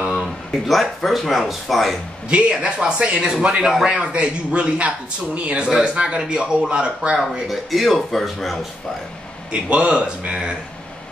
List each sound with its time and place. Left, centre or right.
0.1 s speech: centre
2.2 s a man's voice: right
7.4 s speech: centre
9.5 s a man's voice: right